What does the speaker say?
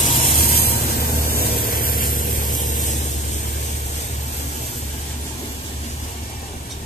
(no speech)